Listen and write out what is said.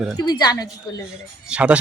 তুমি জানো কি করলে বেরোয়। সাদা।